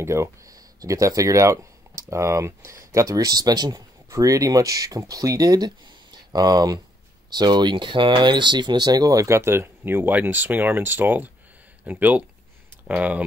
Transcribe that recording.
Go. So get that figured out. Got the rear suspension pretty much completed. So you can kind of see from this angle, I've got the new widened swingarm installed and built.